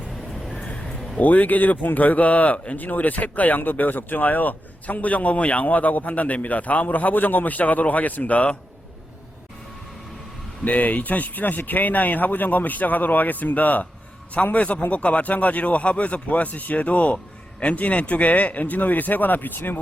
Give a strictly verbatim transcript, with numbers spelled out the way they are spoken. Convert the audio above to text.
오일 게이지를 본 결과 엔진 오일의 색과 양도 매우 적정하여 상부 점검은 양호하다고 판단됩니다. 다음으로 하부 점검을 시작하도록 하겠습니다. 네, 이천십칠 년식 케이 나인 하부 점검을 시작하도록 하겠습니다. 상부에서 본 것과 마찬가지로 하부에서 보았을 시에도 엔진 안쪽에 엔진 오일이 새거나 비치는